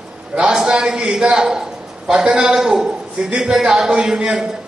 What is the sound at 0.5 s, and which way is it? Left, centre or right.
A man's voice, centre.